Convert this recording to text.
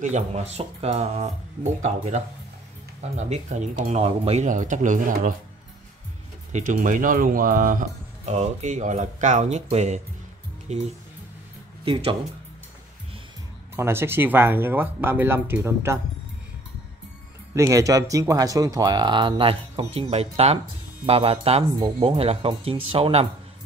Cái dòng mà xuất bốn cầu vậy đó, bác là biết những con nồi của Mỹ là chất lượng thế nào rồi. Thị trường Mỹ nó luôn ở cái gọi là cao nhất về cái tiêu chuẩn. Con này sexy vàng nha các bác, 35 triệu 500. Liên hệ cho em Chiến qua hai số điện thoại này: 0978 338 14 hay là 0965.